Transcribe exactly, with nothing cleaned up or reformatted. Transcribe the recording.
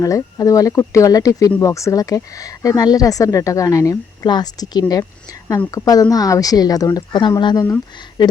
അതുപോലെ കുട്ടികളുടെ ടിഫിൻ ബോക്സുകളൊക്കെ നല്ല രസമുണ്ട് കേട്ടോ കാണാൻ. പ്ലാസ്റ്റിക്കിന്റെ, നമുക്കിപ്പോൾ അതൊന്നും ആവശ്യമില്ല, അതുകൊണ്ട് ഇപ്പോൾ നമ്മളതൊന്നും.